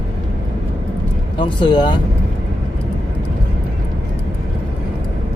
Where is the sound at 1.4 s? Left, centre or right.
Left.